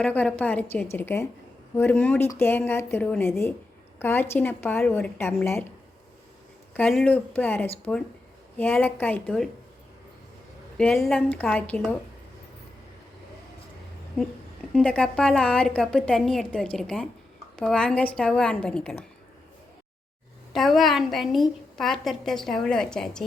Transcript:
கொரகொரப்பாக அரைச்சி வச்சுருக்கேன். ஒரு மூடி தேங்காய் துருவுனது, காய்ச்சின பால் ஒரு டம்ளர், கல் உப்பு அரை ஸ்பூன், ஏலக்காய் தூள், வெல்லம் 1/4 கிலோ. இந்த கப்பால் 6 கப்பு தண்ணி எடுத்து வச்சுருக்கேன். இப்போ வாங்க ஸ்டவ் ஆன் பண்ணிக்கலாம். ஸ்டவ்வை ஆன் பண்ணி பாத்திரத்தை ஸ்டவ்வில் வச்சாச்சு.